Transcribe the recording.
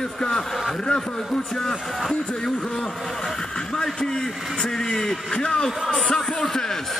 Rafał Gucia, DJ Ucho, Majki, czyli Cloud Supporters.